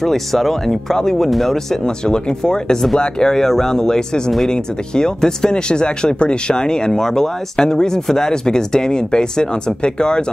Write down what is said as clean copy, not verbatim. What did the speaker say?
Really subtle, and you probably wouldn't notice it unless you're looking for it, is the black area around the laces and leading into the heel. This finish is actually pretty shiny and marbleized, and the reason for that is because Damien based it on some pick guards